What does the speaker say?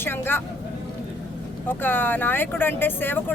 ఒక నాయకుడు అంటే సేవకుడు.